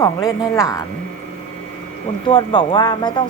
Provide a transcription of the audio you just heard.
ของเล่นให้หลาน คุณทวดบอกว่าไม่ต้อง